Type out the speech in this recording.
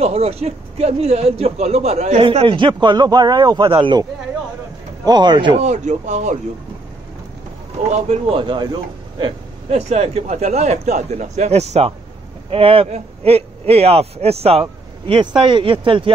Joħroġ kemm il-ġib kollu barra. Il-ġib kollu barra jew fadallu? Oħorġu. Oħorġu, oħorġu. U bil-mod għajdu. Hekk. Issa jekk jibqa' tela' hekk tgħaddi naħseb. Issa. Ieqaf, issa jista' jittiltja.